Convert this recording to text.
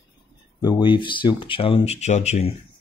The weavesilk Challenge judging.